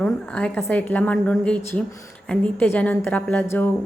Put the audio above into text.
एका साईडला मांडून घ्यायची आणि त्याच्यानंतर आपला जो.